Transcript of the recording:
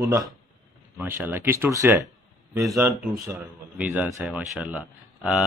पूना। माशाल्लाह। किस टूर से है? बेजान टूर से आए हुए। बीजान से है, माशाल्लाह।